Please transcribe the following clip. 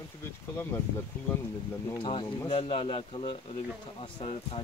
Antibiyotik falan verdiler. Kullanın dediler. Ne olur ne olmaz. Tahlillerle alakalı öyle bir hastanede tahlil.